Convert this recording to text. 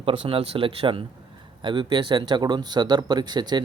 Personnel Selection IBPS यांच्याकडून सदर परीक्षेचे.